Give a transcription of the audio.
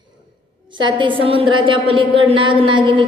साती समुद्राच्या पलीकड नाग नागिनी.